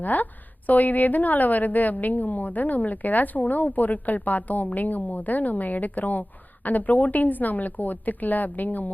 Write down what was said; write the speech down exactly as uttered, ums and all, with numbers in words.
So இது எதனால வருது அப்படிங்கும்போது, நம்மளுக்கு ஏதாச்சும் உணவுப் பொருட்கள் பார்த்தோம் அப்படிங்கும்போது நம்ம எடுக்கிறோம், அந்த ப்ரோட்டீன்ஸ் நம்மளுக்கு ஒத்துக்கல அப்படிங்கும்.